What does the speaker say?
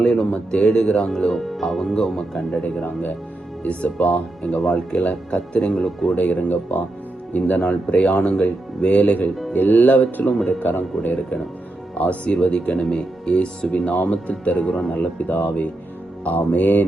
உம்மை தேடுகிறாங்களோ அவங்க உம்மை கண்டடைகிறாங்க. இயேசப்பா, எங்க வாழ்க்கையில கர்த்தர் எங்களுக்கு கூட இருங்கப்பா. இந்த நாள் பிரயாணங்கள், வேலைகள் எல்லாவற்றிலும் உடைய கரம் கூட இருக்கணும். ஆசீர்வதிக்கணுமே. இயேசுவின் நாமத்தில் தருகிறோம் நல்ல பிதாவே, ஆமேன்.